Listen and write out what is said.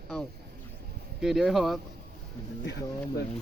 เอ้า เกยเดียวไม่พอครับ